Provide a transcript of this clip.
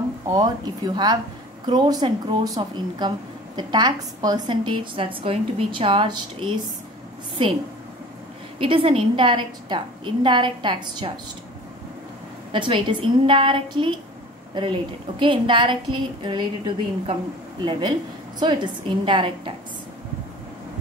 Or if you have crores and crores of income, the tax percentage that's going to be charged is same. It is an indirect tax charged. That's why it is indirectly related. Okay, indirectly related to the income level. So it is indirect tax.